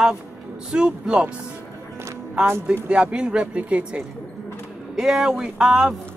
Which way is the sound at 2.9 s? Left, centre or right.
Centre.